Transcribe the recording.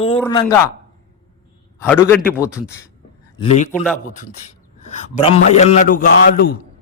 పూర్ణంగా అడుగంటిపోతుంది, లేకుండా పోతుంది. బ్రహ్మ ఎన్నడు గాడు.